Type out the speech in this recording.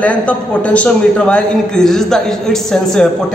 Length of potentiometer wire increases, the its